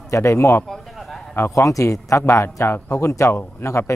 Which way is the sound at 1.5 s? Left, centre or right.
Left.